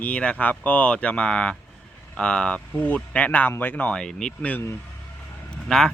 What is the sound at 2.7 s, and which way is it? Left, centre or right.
Speech, left.